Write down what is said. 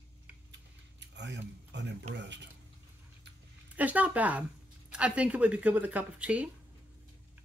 I am unimpressed. It's not bad. I think it would be good with a cup of tea.